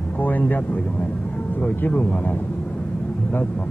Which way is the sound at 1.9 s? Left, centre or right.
Left.